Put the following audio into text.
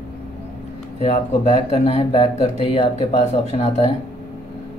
फिर आपको बैक करना है। बैक करते ही आपके पास ऑप्शन आता है।